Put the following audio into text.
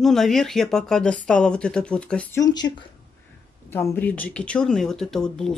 Ну, наверх я пока достала вот этот вот костюмчик. Там бриджики черные, вот эта вот блузка.